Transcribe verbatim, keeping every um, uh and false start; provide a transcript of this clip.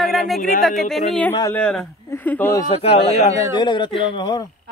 Los grandes gritos que tenía. Animal era. Todo sacado ya. Yo le hubiera tirado mejor.